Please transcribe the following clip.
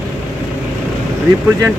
Represent.